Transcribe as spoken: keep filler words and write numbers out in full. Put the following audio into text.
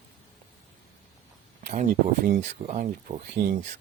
Ani po fińsku, ani po chińsku.